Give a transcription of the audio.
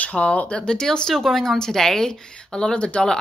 Haul. The deal's still going on today. A lot of the dollar